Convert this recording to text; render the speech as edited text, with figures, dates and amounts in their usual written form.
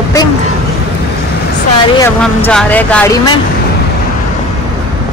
Shopping सारी। अब हम जा रहे हैं गाड़ी में।